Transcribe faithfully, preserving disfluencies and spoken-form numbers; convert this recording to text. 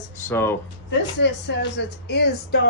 So this it says it is dog.